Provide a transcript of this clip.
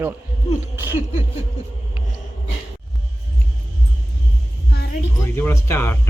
ഇതിവിടെ സ്റ്റാർട്ട്.